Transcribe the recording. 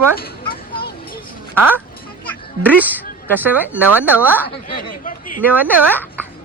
हा ड्रिश कसं आहे? नवा नवा नवा नवा.